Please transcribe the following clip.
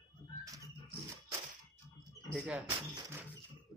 ठीक है।